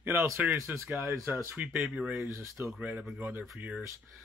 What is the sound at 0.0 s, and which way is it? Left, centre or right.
Speech, right.